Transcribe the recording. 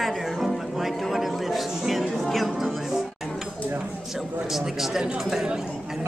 But my daughter lives in Guilderland. So it's an extended family. And